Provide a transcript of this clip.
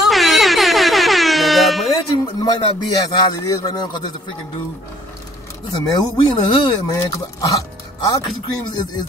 Now, guys, my energy might not be as high as it is right now because there's a freaking dude. Listen, man, we in the hood, man, because our Krispy Kreme is